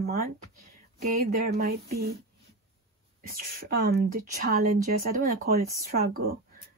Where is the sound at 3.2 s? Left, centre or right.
Right.